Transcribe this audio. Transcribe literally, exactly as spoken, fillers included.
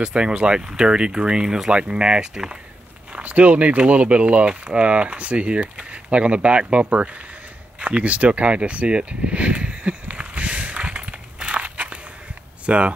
This thing was like dirty green. It was like nasty. Still needs a little bit of love. Uh, see here, like on the back bumper, you can still kind of see it. So.